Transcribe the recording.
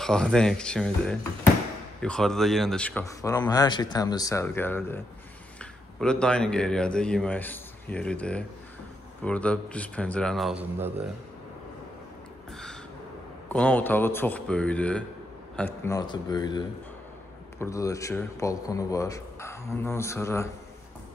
Xaladenik kimidir. Yuxarıda da yenə də şkaf var, amma hər şey təmiz, səliqəlidir. Burada dining areadır, yemək yeridir. Burada düz pəncərənin ağzındadır. Qonaq otağı çox böyükdür. Həddindən artıq böyükdür. Burada da ki balkonu var. Ondan sonra.